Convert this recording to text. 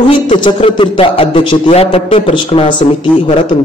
ರೋಹಿತ್ ಚಕ್ರತೀರ್ಥ ಅಧ್ಯಕ್ಷತೆಯ ಪಠ್ಯ ಪರಿಷ್ಕರಣಾ ಸಮಿತಿ ಹೊರತಂದ.